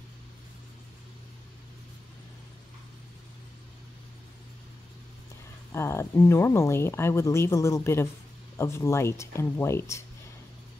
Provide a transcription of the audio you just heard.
Normally, I would leave a little bit of light and white.